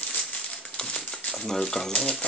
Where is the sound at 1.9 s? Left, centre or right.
Centre.